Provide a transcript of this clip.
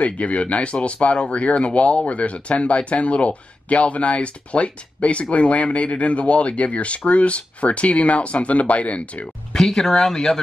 They give you a nice little spot over here in the wall where there's a 10 by 10 little galvanized plate basically laminated into the wall to give your screws for a TV mount something to bite into. Peeking around the other